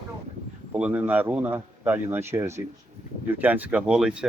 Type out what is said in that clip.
Полонина Руна, далі на черзі Лютянська Голиця.